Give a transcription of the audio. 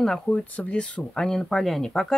Находятся в лесу, а не на поляне. Пока